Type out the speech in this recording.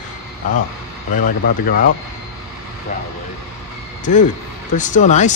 Oh, are they like about to go out? Probably. Dude, there's still an ice.